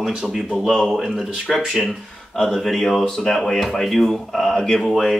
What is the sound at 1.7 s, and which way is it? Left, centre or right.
Speech, centre.